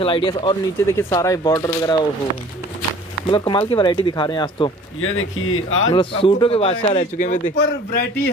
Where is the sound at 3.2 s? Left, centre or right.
Centre.